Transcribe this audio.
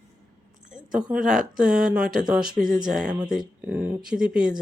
তখন রাত ৯টা ১০ বেজে যায়, আমাদের খিদে পেয়ে যায়।